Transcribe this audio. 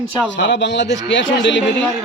Sara Bangladesh cash on delivery.